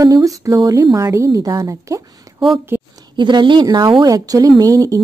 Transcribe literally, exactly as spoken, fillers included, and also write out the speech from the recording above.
ನೀವು ಸ್ಲೋಲಿ ಮಾಡಿ ನಿಧಾನಕ್ಕೆ. ಓಕೆ, ಇದರಲ್ಲಿ ನಾವು ಆ್ಯಕ್ಚುಲಿ ಮೇನ್.